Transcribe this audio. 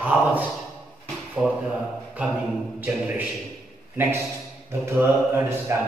Harvest for the coming generation. Next, the third stanza.